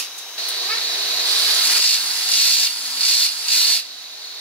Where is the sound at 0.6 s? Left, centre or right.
Left.